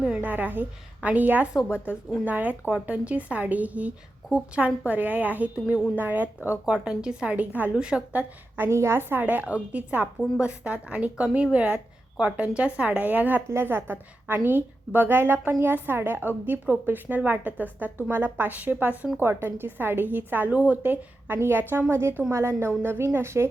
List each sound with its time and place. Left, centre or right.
0.0 s a sound: centre
1.0 s a woman's voice: right
6.8 s a woman's voice: centre
8.5 s a woman's voice: right
9.2 s a woman's voice: right
13.5 s a woman's voice: right